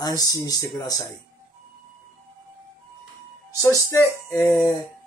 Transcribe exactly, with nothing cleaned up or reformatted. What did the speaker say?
安心してください。そして、えー、